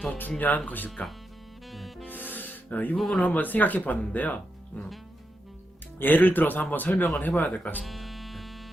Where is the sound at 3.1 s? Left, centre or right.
Left.